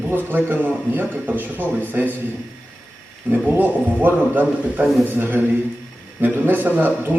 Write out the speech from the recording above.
Було скликано ніякої позачергової сесії, не було обговорено дане питання взагалі, не донесена думка.